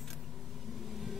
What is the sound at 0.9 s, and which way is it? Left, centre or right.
Vehicle, centre.